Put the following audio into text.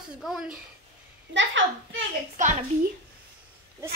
Is going. That's how big it's gonna be. This